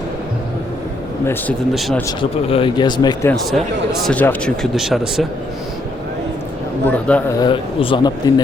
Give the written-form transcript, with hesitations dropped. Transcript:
Mescidin dışına çıkıp gezmektense, sıcak çünkü dışarısı. Burada uzanıp dinle.